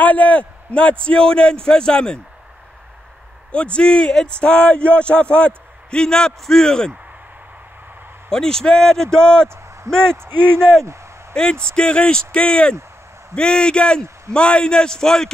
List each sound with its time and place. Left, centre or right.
0.0 s speech: left
3.5 s speech: centre
8.3 s speech: centre